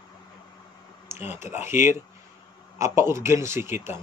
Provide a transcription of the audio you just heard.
Nah, terakhir, apa urgensi kita?